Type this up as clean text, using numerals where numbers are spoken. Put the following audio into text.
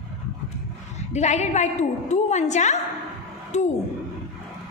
Divided by 2, 2 1 जा 2।